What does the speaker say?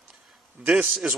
This is